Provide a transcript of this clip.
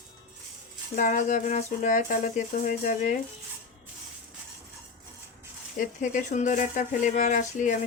লাড়া যাবে না চুলায়, তাহলে তেতো হয়ে যাবে। এর থেকে সুন্দর একটা ফ্লেভার আসলেই আমি।